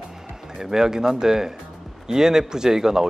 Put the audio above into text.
애매하긴 한데 ENFJ가 나올.